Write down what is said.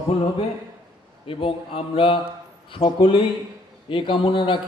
সফল হবে এবং আমরা সকলেই এ কামনা রাখি।